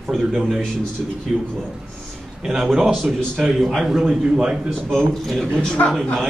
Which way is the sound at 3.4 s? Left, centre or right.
Centre.